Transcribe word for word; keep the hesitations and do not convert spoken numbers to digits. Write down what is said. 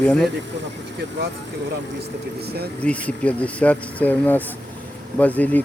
Базилік то на пучки двадцять, кілограм двісті п'ятдесят. двісті п'ятдесят це у нас базилік.